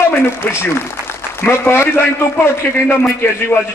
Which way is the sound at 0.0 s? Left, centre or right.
Left.